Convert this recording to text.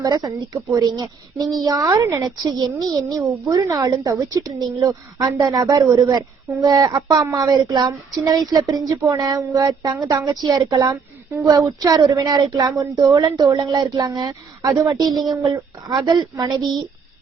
நபரை சந்திக்க போறீங்க. நீங்க யாரு நினைச்சு எண்ணி எண்ணி ஒவ்வொரு நாளும் தவிச்சிட்டு இருந்தீங்களோ அந்த நபர் ஒருவர் உங்க அப்பா அம்மாவா இருக்கலாம், சின்ன வயசுல பிரிஞ்சு போன உங்க தங்கச்சியா இருக்கலாம், உங்க உற்றார் உறவினரா இருக்கலாம், உன் தோழன் தோழங்களா இருக்கலாங்க. அது மட்டும் இல்லைங்க, உங்கள் காதல் மனைவி.